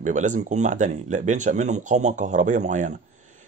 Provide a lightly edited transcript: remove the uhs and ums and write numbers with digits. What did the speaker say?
بيبقى لازم يكون معدني، لا بينشأ منه مقاومة كهربيه معينة.